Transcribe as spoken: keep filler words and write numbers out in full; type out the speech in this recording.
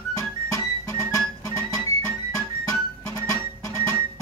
(no speech)